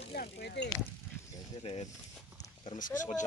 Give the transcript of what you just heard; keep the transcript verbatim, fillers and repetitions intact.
Lang, pwede. Pwede rin. Pero mas gusto ko.